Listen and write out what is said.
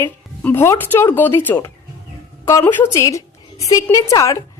Vote চোর গদি চোর কর্মসূচির সিগনেচার।